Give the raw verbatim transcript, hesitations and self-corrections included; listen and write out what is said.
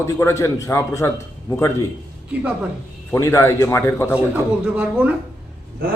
করেছেন শ্যামাপ্রসাদ মুখার্জি। কি ব্যাপারে? ফণিদা এই যে মাঠের কথা বলছেন। সেটা বলতে পারবো না।